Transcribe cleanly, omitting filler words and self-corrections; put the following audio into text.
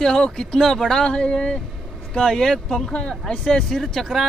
हो कितना बड़ा है ये, इसका एक पंखा ऐसे सिर चकरा।